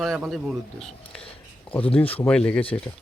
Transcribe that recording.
আমাদের মূল উদ্দেশ্য। কতদিন সময় লেগেছে এটা?